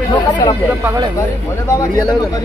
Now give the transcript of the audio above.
साला पूरा पगड़ है।